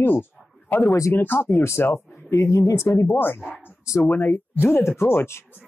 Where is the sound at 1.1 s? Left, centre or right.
Left.